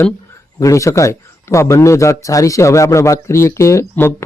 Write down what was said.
ગણી શકાય. તો આ બંને જાત સારી છે. હવે આપણે વાત કરીએ કે મગફળી.